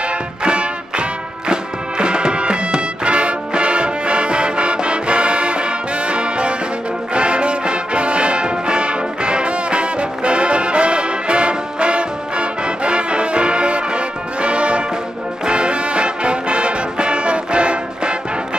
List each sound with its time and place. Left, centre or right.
0.4 s music: right